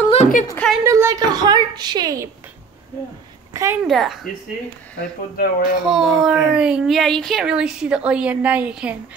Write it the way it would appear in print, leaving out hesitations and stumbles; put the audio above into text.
Look, it's kind of like a heart shape. Yeah. Kinda. You see? I put the oil on the pan. Pouring. Yeah, you can't really see the oil yet. Now you can.